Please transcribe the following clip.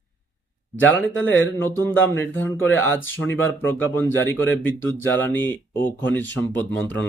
জ্বালানি তেলের নতুন দাম নির্ধারণ করে আজ শনিবার প্রজ্ঞাপন জারি করে বিদ্যুৎ, জ্বালানি ও খনিজ সম্পদ মন্ত্রণালয়।